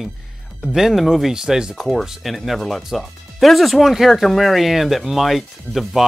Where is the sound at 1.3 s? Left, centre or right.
Centre.